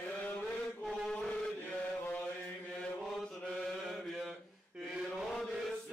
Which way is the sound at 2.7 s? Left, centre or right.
Centre.